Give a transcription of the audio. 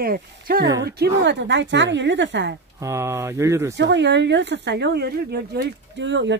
저는 우리 기모가 또 나이 자는 18살. 아, 18살. 저거 16살, 요거 15살.